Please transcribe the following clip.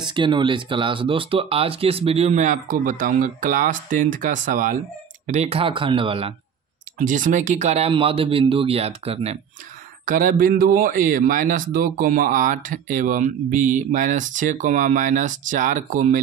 के knowledge class. दोस्तों आज की इस वीडियो में आपको बताऊंगा क्लास 10th का सवाल रेखाखंड वाला, जिसमें कि करा मध्य बिंदु ज्ञात करने। करा बिंदुओं ए -2, 8 एवं बी -6, -4 को।